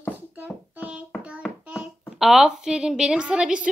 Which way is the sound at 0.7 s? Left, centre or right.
Right.